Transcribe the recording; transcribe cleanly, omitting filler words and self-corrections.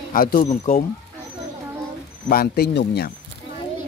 ឲ្យទូលបង្គំបានទិញនំញ៉ាំ។